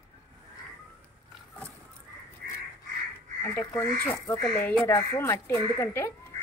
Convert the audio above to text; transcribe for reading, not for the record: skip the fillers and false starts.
అంటే కొంచెం ఒక లేయర్ ఆఫ్ మట్టి, ఎందుకంటే